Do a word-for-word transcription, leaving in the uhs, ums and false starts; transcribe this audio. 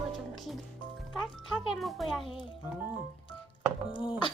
좀 기... 따뜻하게 먹어야 해. 어. 어.